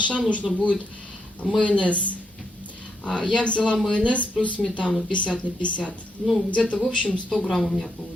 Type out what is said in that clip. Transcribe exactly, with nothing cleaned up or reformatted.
Нужно будет майонез. Я взяла майонез плюс сметану пятьдесят на пятьдесят. Ну, где-то в общем сто грамм у меня получилось.